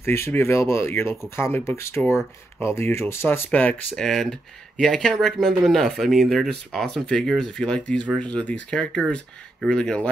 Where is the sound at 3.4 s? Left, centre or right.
Left.